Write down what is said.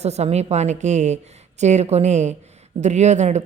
సమీపానికి చేరుకొని దుర్యోధనుడి.